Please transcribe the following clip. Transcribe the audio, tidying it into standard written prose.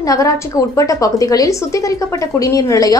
நகராட்சிக்கு உட்பட்ட பகுதிகளில் சுத்திகரிக்கப்பட்ட குடிநீர் நிலையம்.